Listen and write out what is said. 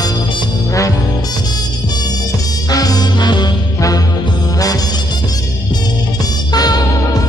(no speech)